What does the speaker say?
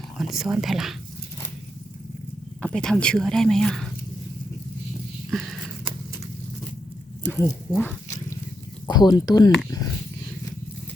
อ่อนซ้อนแท้ละ เอาไปทำเชื้อได้ไหมอ่ะ โอ้โห โคนต้น